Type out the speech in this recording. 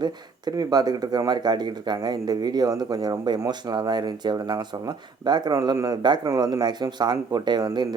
திரும்பி பார்த்துக்கிட்டு இருக்கிற மாதிரி காட்டிக்கிட்டு இருக்காங்க. இந்த வீடியோ வந்து கொஞ்சம் ரொம்ப எமோஷ்னலாக தான் இருந்துச்சு அப்படின்னு தாங்க சொல்லணும். பேக்ரவுண்டில் வந்து மேக்ஸிமம் சாங் போட்டே வந்து இந்த.